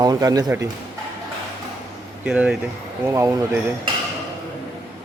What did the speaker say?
हवन करण्यासाठी केलेलं आहे इथे. होम हवन होते इथे.